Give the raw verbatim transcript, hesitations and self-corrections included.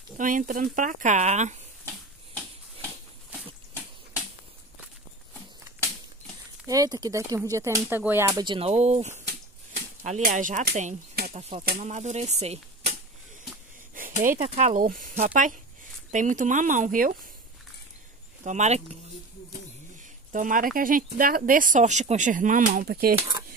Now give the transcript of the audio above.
Tô entrando pra cá. Eita, que daqui um dia tem muita goiaba de novo. Aliás, já tem. Já tá faltando amadurecer. Eita, calor. Papai, tem muito mamão, viu? Tomara, tomara que a gente dá, dê sorte com esses mamão, porque...